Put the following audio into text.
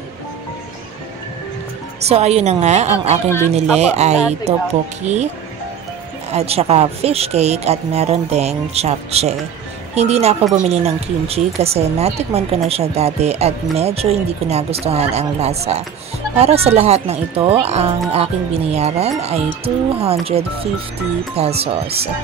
So ayun na nga, ang aking binili ay tteokbokki at saka fish cake at meron ding japchae. Hindi na ako bumili ng kimchi kasi natikman ko na siya dati at medyo hindi ko nagustuhan ang lasa. Para sa lahat ng ito, ang aking binayaran ay 250 pesos.